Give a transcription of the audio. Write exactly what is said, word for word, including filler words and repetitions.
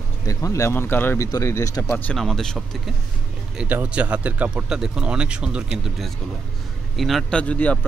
দেখুন লেমন কালারের ভিতরে এই ড্রেসটা পাচ্ছেন আমাদের শপ থেকে। এটা হচ্ছে হাতের কাপড়টা, দেখুন অনেক সুন্দর কিন্তু ড্রেসগুলো। ইনারটা যদি আপনারা